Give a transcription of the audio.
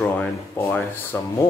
Try and buy some more.